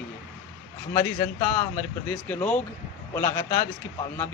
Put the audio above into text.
है। हमारी जनता, हमारे प्रदेश के लोग वो लगातार इसकी पालना भी।